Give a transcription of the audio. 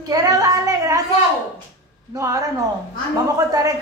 Quiero darle gracias. No, ahora no. Vamos a cortar el